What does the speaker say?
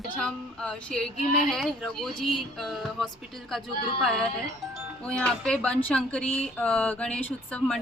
आज हम शेळगी में है, रघोजी हॉस्पिटल का जो ग्रुप आया है वो यहाँ पे बनशंकरी गणेश उत्सव।